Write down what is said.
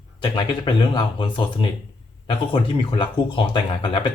จากนั้นก็จะเป็นเรื่องราวของคนโสดสนิท แล้วก็คนที่มีคนรักคู่ครองแต่งงานกันแล้วไป